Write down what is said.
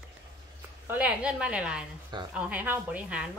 เขาแลกเงินมาหลายๆนะ ครับ เอาให้เฮาบริหาร